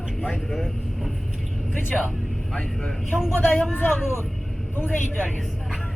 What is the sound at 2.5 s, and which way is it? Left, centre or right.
Speech, left.